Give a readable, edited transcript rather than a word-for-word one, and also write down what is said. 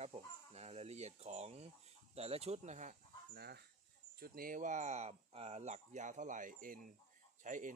ครับผมนะรายละเอียดของแต่ละชุดนะฮะนะ ชุดนี้ว่าหลักยาวเท่าไหร่ N ใช้ N